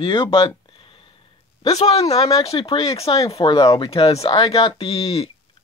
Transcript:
But this one I'm actually pretty excited for, though, because I got the